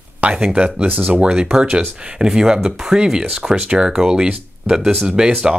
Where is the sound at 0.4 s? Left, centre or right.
Right.